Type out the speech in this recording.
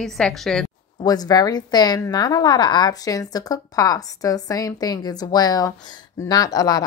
Section was very thin, not a lot of options. The cooked pasta, same thing as well. Not a lot of